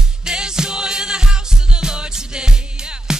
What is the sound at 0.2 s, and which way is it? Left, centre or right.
Music, centre.